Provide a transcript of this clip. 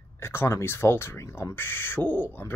Economy's faltering. I'm